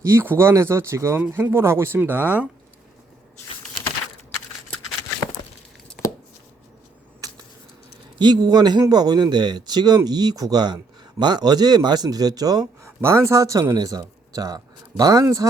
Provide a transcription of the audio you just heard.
이 구간에서 지금 횡보를 하고 있습니다. 이 구간에 횡보하고 있는데 지금 이 구간 어제 말씀드렸죠. 14,000원에서 자,